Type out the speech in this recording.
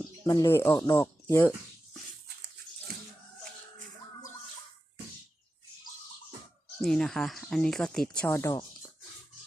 มันเลยออกดอกเยอะ นี่นะคะ อันนี้ก็ติดช่อดอก